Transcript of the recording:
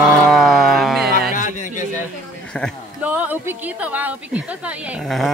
Acá tiene que ser. No, un piquito va, un piquito está bien.